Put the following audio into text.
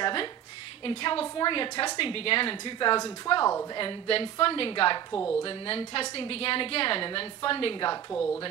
In California, testing began in 2012, and then funding got pulled, and then testing began again, and then funding got pulled.